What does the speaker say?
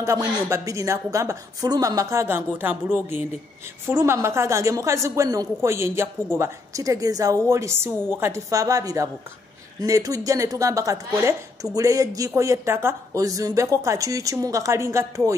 Ennyumba bbiri n'akugamba, "Fuluma mu maka gange, otambule ogende, fuluma mu maka gange, mukazi gwe nno nkukoye, nja kukugoba." Kitegeeza awo wooli si wuwo. Kati fe abaabirabuka ne tujja ne tugamba, katukole tuguleyo ejjiiko y'ettaka, ozimbeko kakiyu kimu nga kalinga ttooyi.